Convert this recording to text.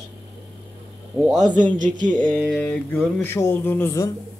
O az önceki görmüş olduğunuzun.